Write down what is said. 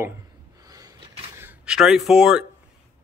Straight forward.